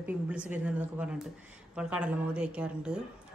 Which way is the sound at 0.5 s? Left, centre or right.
Centre.